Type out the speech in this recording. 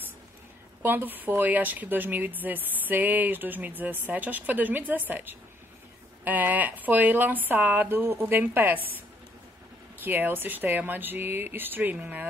Quando foi, acho que 2016, 2017, acho que foi 2017, foi lançado o Game Pass, que é o sistema de streaming, né?